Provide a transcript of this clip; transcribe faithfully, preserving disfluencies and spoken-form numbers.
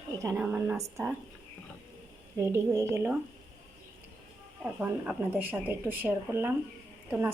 এখানে আমার নাস্তা রেডি হয়ে গেল। এখন আপনাদের সাথে একটু শেয়ার করলাম। তো।